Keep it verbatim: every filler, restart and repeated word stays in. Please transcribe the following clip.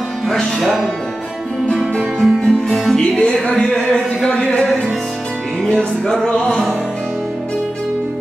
Прощальная. Тебе гореть, гореть и не сгорать.